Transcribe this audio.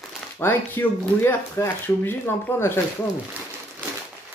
Ouais, un kilo de gruyère, frère, je suis obligé de l'en prendre à chaque fois, moi.